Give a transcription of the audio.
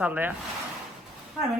Sallaya. Harmony.